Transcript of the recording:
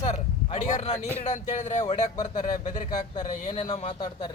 Sir, ಅಡಿಗೆರ್ನ ನೀರಿಡ ಅಂತ ಹೇಳಿದ್ರೆ ಹೊಡ್ಯಾಕ್ ಬರ್ತಾರೆ, ಬೆದರಿಕೆ ಹಾಕ್ತಾರೆ, ಏನೇನೋ ಮಾತಾಡ್ತಾರೆ.